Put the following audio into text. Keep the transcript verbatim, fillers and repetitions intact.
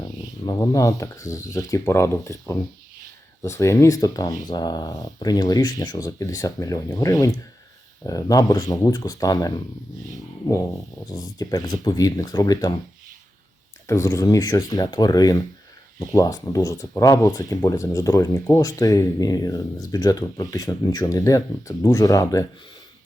Новина, так захотів порадуватись про за своє місто, там за прийняли рішення, що за п'ятдесят мільйонів гривень е, набережна в Луцьку стане, ну, з- типу як заповідник, зроблять там, так зрозумів, щось для тварин. Ну класно, дуже це порадувало, це тим більше за міжнародні кошти, ві- з бюджету практично нічого не йде, це дуже радує.